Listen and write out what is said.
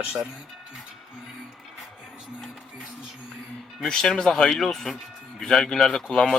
Arkadaşlar. Müşterimize hayırlı olsun. Güzel günlerde kullanması.